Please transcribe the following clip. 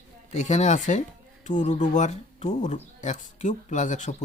তো এখানে আছে 2 root over 2 x cube plus 100।